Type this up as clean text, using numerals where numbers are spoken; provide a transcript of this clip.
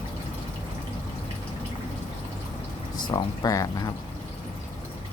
28นะครับ